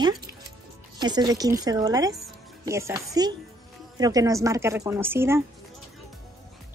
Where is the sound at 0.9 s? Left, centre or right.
Centre.